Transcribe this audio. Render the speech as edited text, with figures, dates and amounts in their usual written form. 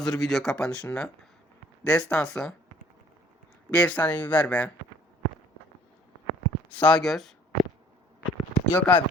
Hazır video kapanışında. Destansı. Bir efsanevi ver be. Sağ göz. Yok abi.